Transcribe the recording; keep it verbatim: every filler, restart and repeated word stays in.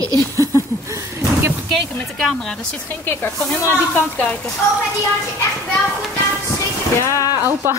Ik heb gekeken met de camera, er zit geen kikker. Ik kan helemaal naar die kant kijken. Opa, die had je echt wel goed laten schrikken. Ja, opa.